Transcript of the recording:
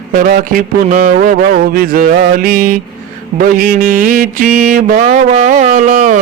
राखी पुनव भाऊबीज आली, बहिणीची भावाला.